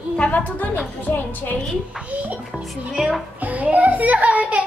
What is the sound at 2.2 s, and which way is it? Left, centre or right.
A child's voice, right.